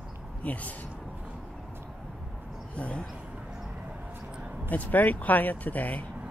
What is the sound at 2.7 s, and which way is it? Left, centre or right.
Speech, left.